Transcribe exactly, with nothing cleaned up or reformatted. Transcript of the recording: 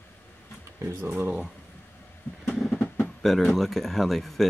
Here's a little better look at how they fit.